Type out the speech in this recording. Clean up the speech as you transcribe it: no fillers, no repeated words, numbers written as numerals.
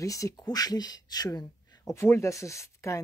Richtig kuschelig, schön. Obwohl das ist kein